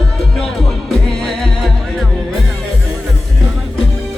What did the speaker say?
น้องคนแพ้